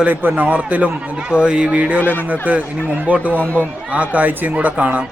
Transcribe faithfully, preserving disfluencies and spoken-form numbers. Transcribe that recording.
അതുപോലെ ഇപ്പോൾ നോർത്തിലും ഇതിപ്പോൾ ഈ വീഡിയോയിൽ നിങ്ങൾക്ക് ഇനി മുമ്പോട്ട് പോകുമ്പം ആ കാഴ്ചയും കൂടെ കാണാം.